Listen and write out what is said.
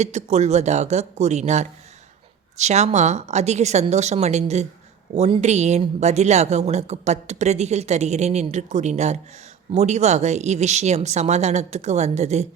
எடுத்துக்கொள்வதாக கூறினார். ஷியாமா அதிக சந்தோஷமடைந்து, ஒன்று ஏன், பதிலாக உனக்கு 10 பிரதிகள் தருகிறேன் என்று கூறினார். முடிவாக இவ்விஷயம் சமாதானத்துக்கு வந்தது.